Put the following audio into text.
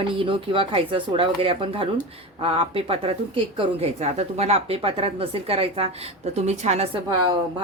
Eno किंवा खायचा सोडा वगैरे आपण घालून आप्पे पात्रातून केक करून घ्यायचा. आता तुम्हाला आप्पे पात्रात नसेल करायचा तर तुम्ही छान असं.